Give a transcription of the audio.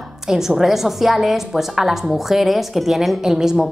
En sus redes sociales, pues a las mujeres que tienen el mismo